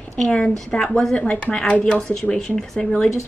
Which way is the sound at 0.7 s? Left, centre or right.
Centre.